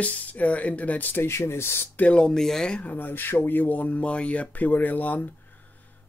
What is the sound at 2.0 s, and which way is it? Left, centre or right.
Speech, centre.